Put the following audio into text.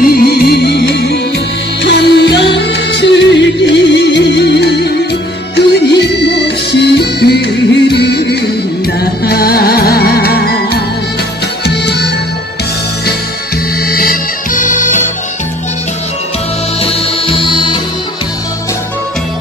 한강줄기 끊임없이 흐른다.